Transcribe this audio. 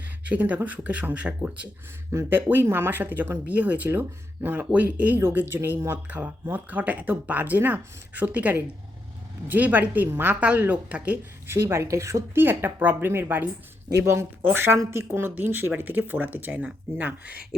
সে কিন্তু এখন সুখে সংসার করছে। তা ওই মামার সাথে যখন বিয়ে হয়েছিল, এই রোগের জন্য এই মদ খাওয়াটা এত বাজে না, সত্যিকারের যেই বাড়িতেই মাতাল লোক থাকে সেই বাড়িটাই সত্যিই একটা প্রবলেমের বাড়ি এবং অশান্তি কোনো দিন সেই বাড়ি থেকে ফোরাতে চায় না না।